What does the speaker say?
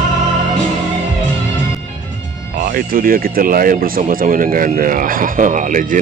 Itu dia kita layan bersama-sama dengan legend.